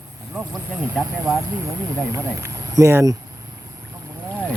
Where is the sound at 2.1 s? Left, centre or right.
Right.